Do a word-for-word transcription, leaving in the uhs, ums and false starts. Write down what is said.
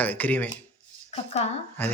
క్రీమే. కక్క. అది.